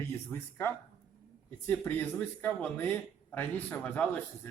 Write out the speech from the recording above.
Прізвиська. І ці прізвиська, вони раніше вважали, що